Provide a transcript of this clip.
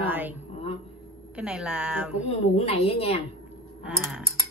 Rồi. Cái này là cũng muỗng này á nha. À.